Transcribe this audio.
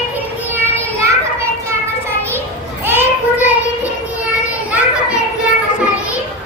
ठिणगी आणि लाख पेटल्या मशाली. एक उजळली ठिणगी आणि लाख पेटल्या मशाली.